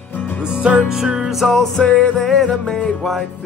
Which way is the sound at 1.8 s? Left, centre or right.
Left.